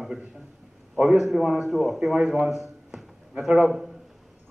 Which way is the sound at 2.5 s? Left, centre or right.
Centre.